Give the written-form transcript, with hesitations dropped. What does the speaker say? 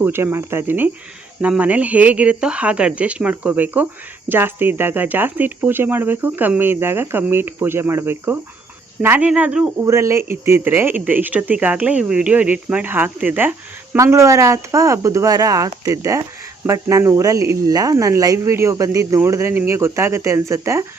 ಪೂಜೆ ಮಾಡ್ತಾಯಿದ್ದೀನಿ. ನಮ್ಮ ಮನೇಲಿ ಹೇಗಿರುತ್ತೋ ಹಾಗೆ ಅಡ್ಜಸ್ಟ್ ಮಾಡ್ಕೋಬೇಕು. ಜಾಸ್ತಿ ಇದ್ದಾಗ ಜಾಸ್ತಿ ಇಟ್ಟು ಪೂಜೆ ಮಾಡಬೇಕು, ಕಮ್ಮಿ ಇದ್ದಾಗ ಕಮ್ಮಿ ಇಟ್ಟು ಪೂಜೆ ಮಾಡಬೇಕು. ನಾನೇನಾದರೂ ಊರಲ್ಲೇ ಇದ್ದಿದ್ದರೆ ಇಷ್ಟೊತ್ತಿಗಾಗಲೇ ಈ ವಿಡಿಯೋ ಎಡಿಟ್ ಮಾಡಿ ಹಾಕ್ತಿದ್ದೆ. ಮಂಗಳವಾರ ಅಥವಾ ಬುಧವಾರ ಹಾಕ್ತಿದ್ದೆ. ಬಟ್ ನಾನು ಊರಲ್ಲಿ ಇಲ್ಲ. ನಾನು ಲೈವ್ ವಿಡಿಯೋ ಬಂದಿದ್ದು ನೋಡಿದ್ರೆ ನಿಮಗೆ ಗೊತ್ತಾಗುತ್ತೆ ಅನಿಸುತ್ತೆ.